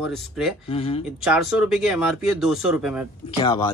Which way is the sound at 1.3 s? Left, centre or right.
Centre.